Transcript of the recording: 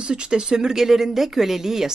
1903'te sömürgelerinde köleliği.